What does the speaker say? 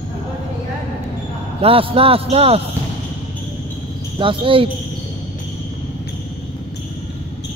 Last, last, last. Last 8.